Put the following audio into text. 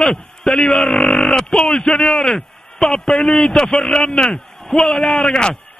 De Liverpool, señores. Papelito Ferran. Jugada larga.